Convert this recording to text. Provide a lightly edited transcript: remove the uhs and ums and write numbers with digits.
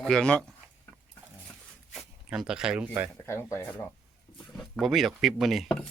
เครื่องเนาะ หั่นตะไคร้ลงไป ตะไคร้ลงไปครับพี่น้อง บ่มีดอกปิ๊บมื้อนี้